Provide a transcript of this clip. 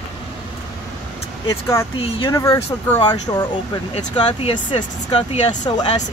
It's got the universal garage door open. It's got the assist. It's got the SOS.